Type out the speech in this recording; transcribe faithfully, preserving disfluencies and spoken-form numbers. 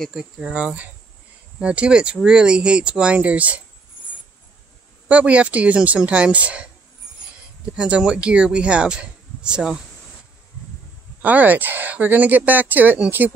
A good girl. Now Two Bits really hates blinders, but we have to use them sometimes. Depends on what gear we have. So, all right, we're gonna get back to it and keep